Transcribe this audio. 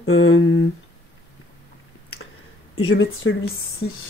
Je vais mettre celui-ci.